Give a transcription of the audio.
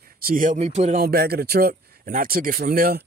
She helped me put it on back of the truck, and I took it from there.